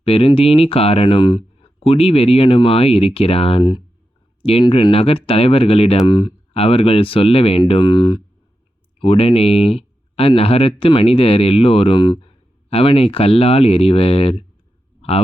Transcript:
பெருந்தீனிக்காரனும் குடிவெறியனுமாயிருக்கிறான் என்று நகர்த் தலைவர்களிடம் அவர்கள் சொல்ல வேண்டும். உடனே அந்நகரத்து மனிதர் எல்லோரும் அவனை கல்லால் எறிவர்.